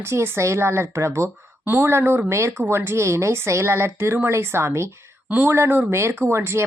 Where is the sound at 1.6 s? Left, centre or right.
Right.